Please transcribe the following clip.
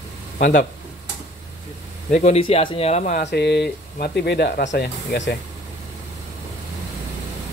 Mantap. Ini kondisi AC nyala sama AC mati beda rasanya gasnya.